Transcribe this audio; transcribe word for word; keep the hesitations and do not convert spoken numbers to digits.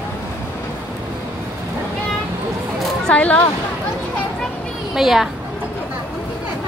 細佬，乜嘢啊？